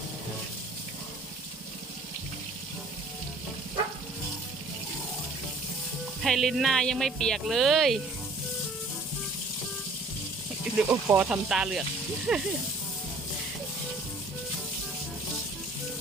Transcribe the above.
ไพลินหน้ายังไม่เปียกเลย ดูโอปอทำตาเหลือก